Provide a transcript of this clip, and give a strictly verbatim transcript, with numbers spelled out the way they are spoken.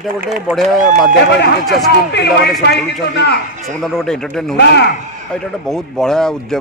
ଏଇଟା ଗୋଟେ ବଢ଼ିଆ ମାଧ୍ୟମ। ଏଠି କିଛି ଆସିକି ପିଲାମାନେ ସବୁ ଖେଳୁଛନ୍ତି, ସମସ୍ତଙ୍କର ଗୋଟେ ଏଣ୍ଟରଟେନ୍ ହେଉଛି ଆଉ ଏଇଟା ଗୋଟେ ବହୁତ ବଢ଼ିଆ ଉଦ୍ୟମ।